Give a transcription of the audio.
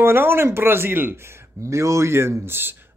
Going on in Brazil? Millions.